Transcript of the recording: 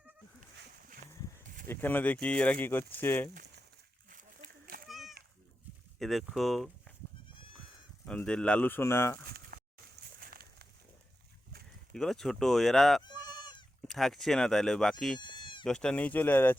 এখানে দেখি এরা কি করছে। এ দেখো আমাদের লালু সোনা, এগুলো ছোট, এরা থাকছে না, তাহলে বাকি 10টা নিয়ে চলে। এরা।